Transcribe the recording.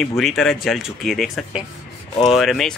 बुरी तरह जल चुकी है, देख सकते हैं। और मैं इस